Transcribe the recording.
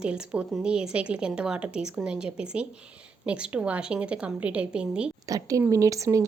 తెలిసిపోతుంది ఏ సైకిల్కి ఎంత వాటర్ తీసుకుందని చెప్పేసి. నెక్స్ట్ వాషింగ్ అయితే కంప్లీట్ అయిపోయింది. 13 మినిట్స్ నుంచి.